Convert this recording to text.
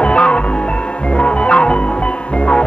(no speech)